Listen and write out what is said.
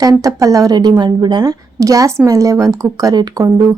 ಅಂತ ಪಲಾವ್ ರೆಡಿ ಮಾಡಿಬಿಡೋಣ. ಗ್ಯಾಸ್ ಮೇಲೆ ಒಂದು ಕುಕ್ಕರ್ ಇಟ್ಕೊಂಡು.